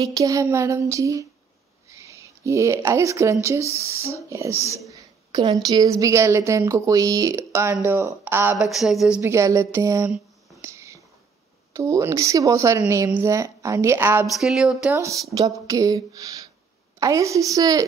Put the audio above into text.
ये क्या है मैडम जी? ये I guess crunches, yes crunches भी कह लेते हैं इनको कोई, एंड एब एक्सरसाइजेस भी कह लेते हैं। तो उनके इसके बहुत सारे नेम्स हैं एंड ये एब्स के लिए होते हैं, जबकि I guess इससे।